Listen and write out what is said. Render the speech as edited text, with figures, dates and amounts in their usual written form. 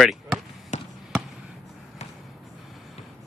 Ready.